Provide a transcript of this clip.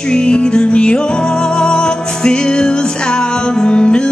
Street and your Fifth Avenue.